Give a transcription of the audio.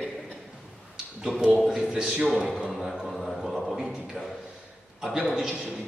Dopo riflessioni con la politica, abbiamo deciso di